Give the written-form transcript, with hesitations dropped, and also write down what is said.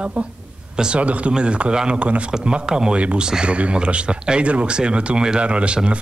ܪܒܐ. ܒܣ ܐܘܥܕܐ ܟܕ ܐܘ ܡܕܐ ܕܟܘܕܥܢܐ ܟܘܢܦܩܬ ܡܩܡܘܝܐ ܒܘ ܣܕܪܐ ܒܝ ܡܕܪܫܬܐ. ܐܝܕܪܒܐ ܟܣܝܡܬ ܐܘ ܡܝܕܢܐ ܠܫܢ